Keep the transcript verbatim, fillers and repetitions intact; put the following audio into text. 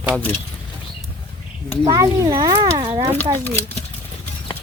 পাজি। পাজি না, রামপাজি।